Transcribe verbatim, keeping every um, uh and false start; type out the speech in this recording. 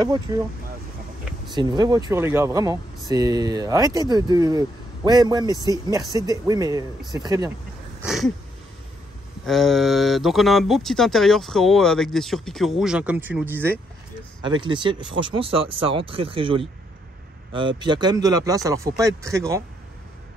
Voiture. C'est une vraie voiture, les gars, vraiment. C'est. Arrêtez de, de... Ouais, ouais, mais c'est Mercedes. Oui, mais c'est très bien. Euh, donc on a un beau petit intérieur, frérot, avec des surpiqûres rouges, hein, comme tu nous disais. Yes. Avec les sièges. Franchement, ça, ça rend très très joli. Euh, puis il y a quand même de la place. Alors, faut pas être très grand.